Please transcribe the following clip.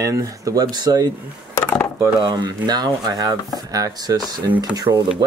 The website, but now I have access and control of the